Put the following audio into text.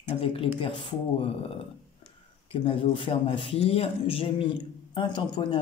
Avec les perfos que m'avait offert ma fille. J'ai mis un tamponnage.